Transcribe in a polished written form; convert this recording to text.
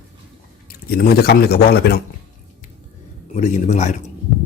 กินมือจะคำนี่ก็พอแล้วพี่น้อง ไม่ได้กินเบื้องหลายดอก